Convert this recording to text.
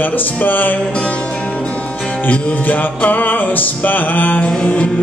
Got a spine. You've got a spine.